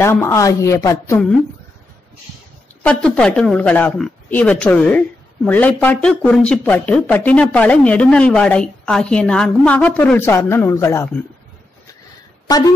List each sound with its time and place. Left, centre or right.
0.0 s a woman's voice: centre
2.8 s speech: centre
12.4 s speech: centre